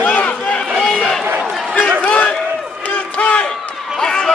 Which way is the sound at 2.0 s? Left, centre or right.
Left.